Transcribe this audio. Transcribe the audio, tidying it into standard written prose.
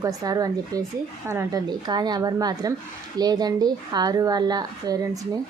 వస్తారు అని చెప్పేసి అని అంటుంది. కానీ అమర్ మాత్రం లేదండి, ఆరు వాళ్ళ పేరెంట్స్ని.